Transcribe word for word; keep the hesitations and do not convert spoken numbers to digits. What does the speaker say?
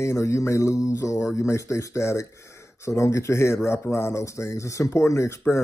Or you may lose, or you may stay static. So don't get your head wrapped around those things. It's important to experiment.